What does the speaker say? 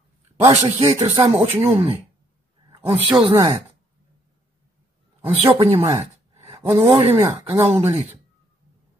Паша Хейтер сам очень умный. Он все знает. Он все понимает. Он вовремя канал удалит.